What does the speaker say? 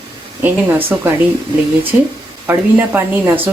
એની નસો કાઢી લઈએ છીએ. અળવીના પાનની નસો.